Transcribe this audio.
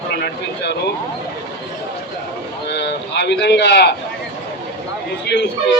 నడిపించారు. ఆ విధంగా ముస్లిమ్స్కి.